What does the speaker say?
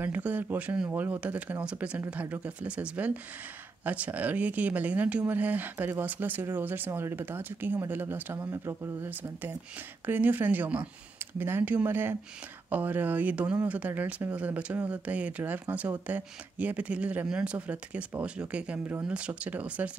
Ventricular portion involve होता है तो it can also present with hydrocephalus as well. अच्छा, और ये कि ये मैलिग्नेंट ट्यूमर है, पेरिवास्कुलर स्यूडो रोजर्स मैं ऑलरेडी बता चुकी हूँ, मेडुलोब्लास्टोमा में प्रॉपर रोजर्स बनते हैं। क्रेनियोफेरेंजियोमा बिनाइन ट्यूमर है और ये दोनों में हो सकता है, एडल्ट्स में भी हो सकता है, बच्चों में हो सकता है। ये डिराइव कहाँ से होता है? ये epithelial remnants of Rathke's pouch जो कि एक एम्ब्रियोनल स्ट्रक्चर है, उससे।